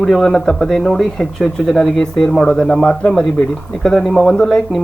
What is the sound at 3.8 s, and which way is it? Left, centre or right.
Speech, centre.